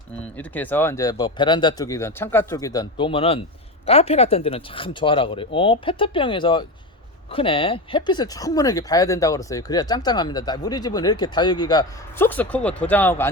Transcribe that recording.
이렇게 해서 이제 뭐 베란다 쪽이든 창가 쪽이든 놓으면은 카페 같은 데는 참 좋아라 그래요. 페트병에서 크네. 햇빛을 충분하게 봐야 된다고 그랬어요. 그래야 짱짱합니다. 우리 집은 이렇게 다육이가 쑥쑥 크고 도장하고.